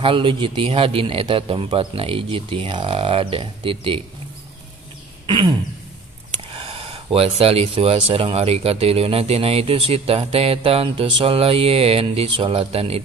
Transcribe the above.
Mahallu ijtihadin eta tempatna ijtihad titik. Wa salitsuha sareng ari katiluna tina itu sitah teh eta antu yen disolatan.